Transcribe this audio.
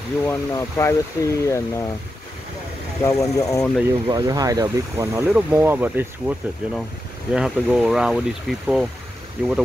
You want privacy and go on your own, you hire the big one. A little more, but it's worth it, you know. You have to go around with these people. You want to.